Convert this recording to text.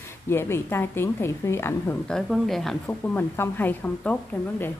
Dễ bị tai tiếng thị phi ảnh hưởng tới vấn đề hạnh phúc của mình không hay không tốt trên vấn đề.